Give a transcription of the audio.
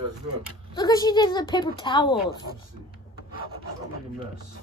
Look what she did to the paper towels. Let me see. Don't make a mess.